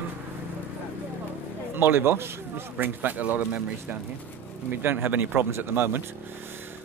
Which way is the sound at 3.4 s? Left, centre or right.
Right.